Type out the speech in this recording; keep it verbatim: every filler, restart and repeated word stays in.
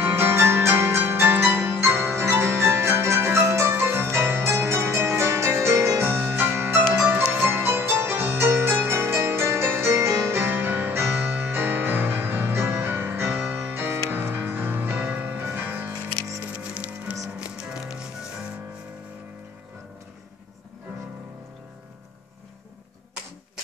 (no speech)